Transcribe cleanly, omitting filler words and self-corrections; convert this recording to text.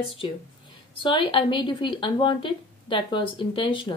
You. Sorry I made you feel unwanted. That was intentional.